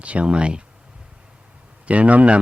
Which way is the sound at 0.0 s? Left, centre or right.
Right.